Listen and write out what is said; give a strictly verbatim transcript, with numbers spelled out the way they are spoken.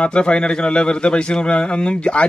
മാത്രമേ ഫൈൻ അടയ്ക്കണം, അല്ല വെറുതെ പൈസ ഒന്നും ആരും.